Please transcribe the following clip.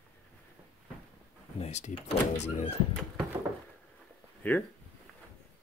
Nice deep closet. Here.